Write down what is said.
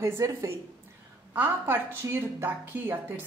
Reservei. A partir daqui, a